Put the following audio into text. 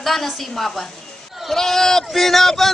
नसीब माँ बहन। शराब पीना बंद।